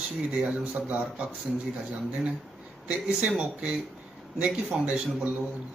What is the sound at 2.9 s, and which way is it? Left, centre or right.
Speech, centre.